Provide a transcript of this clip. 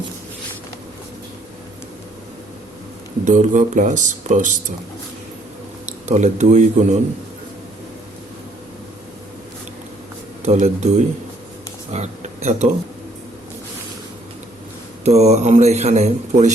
দৈর্ঘ্য প্লাস প্রস্থ, তাহলে 2 গুণন তাহলে 2 8 এত। তো আমরা এখানে।